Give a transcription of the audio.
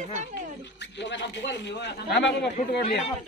हाँ बाबा, फुटबॉल लिया।